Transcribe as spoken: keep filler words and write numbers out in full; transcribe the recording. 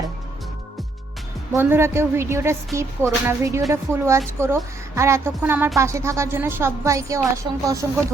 বন্ধুরা, কেউ ভিডিওটা স্কিপ করো না, ভিডিওটা ফুল ওয়াচ করো। আর এতক্ষণ আমার পাশে থাকার জন্য সবাইকে অসংখ্য অসংখ্য।